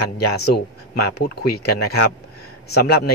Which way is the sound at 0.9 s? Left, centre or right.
Left.